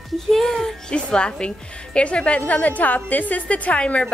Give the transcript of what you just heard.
Yeah, she's laughing. Here's her buttons on the top. This is the timer.